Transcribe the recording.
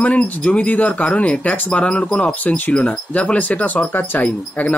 Permanent জমি দিয়ে দেওয়ার কারণে ট্যাক্স বাড়ানোর কোনো অপশন ছিল না, যার ফলে সেটা সরকার চায়নি। এক।